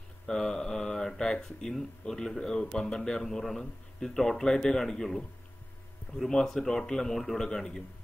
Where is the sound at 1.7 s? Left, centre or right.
Centre.